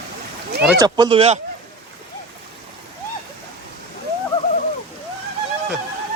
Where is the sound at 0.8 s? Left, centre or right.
Centre.